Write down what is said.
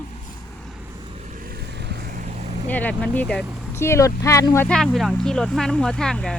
ยายรัดมันพี่ก็ขี่รถผ่านหัวทางพี่น้องขี่รถมานำหัวทางก็